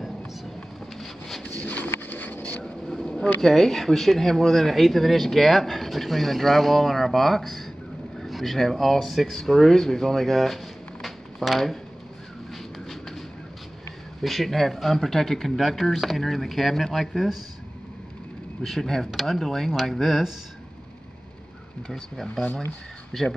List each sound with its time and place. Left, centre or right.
0.9 s wind noise: centre
1.4 s a sound: left
2.0 s a sound: left
2.6 s vehicle: centre
3.3 s speech: centre
14.2 s speech: centre
18.6 s speech: centre
21.8 s speech: centre